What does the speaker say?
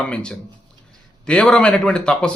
ప్రారంభించింది. తీవ్రమైనటువంటి తపస్సు.